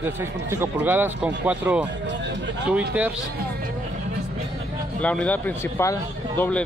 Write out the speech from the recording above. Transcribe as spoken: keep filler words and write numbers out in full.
De seis punto cinco pulgadas con cuatro tweeters. La unidad principal doble.